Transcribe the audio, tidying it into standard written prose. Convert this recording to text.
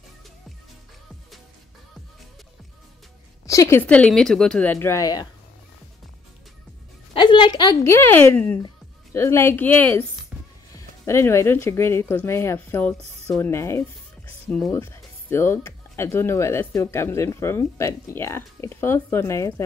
Chick is telling me to go to the dryer. I was like, again? She was like, yes. But anyway, I don't regret it because my hair felt so nice, smooth, silk. I don't know where that silk comes in from, but yeah, it felt so nice.